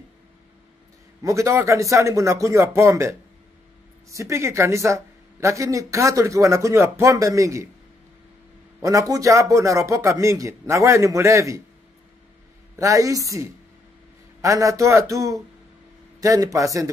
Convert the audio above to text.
Mkitoka kanisani mnakunywa pombe. Sipigi kanisa, lakini Katoliki wanakunywa pombe mingi. Unakuja hapo unaropoka mingi na wewe ni mlevi. Raisi anatoa tu 10%.